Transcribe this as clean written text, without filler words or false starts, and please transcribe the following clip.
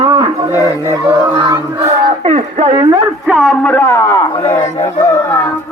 ইসরায়েলের চামড়া।